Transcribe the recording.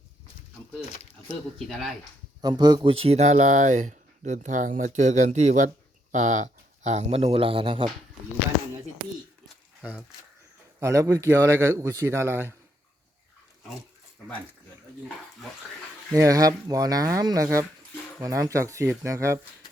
อำเภอกุฉินารายณ์ อำเภอกุชินารายณ์เดินทางมาเจอกันที่วัดป่าอ่างมโนรานะครับ อยู่บ้านเหนือซิตี้ ครับเอาแล้วเป็นเกี่ยวอะไรกับกุชินารายณ์ เอาบ้านเกิดแล้วอยู่บ่ เนี่ยครับบ่อน้ำนะครับบ่อน้ำศักดิ์สิทธิ์นะครับ